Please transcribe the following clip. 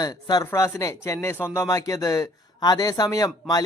സർഫ്രാസിനെ ചെന്നൈ സ്വന്തമാക്കിയത്. അതേസമയം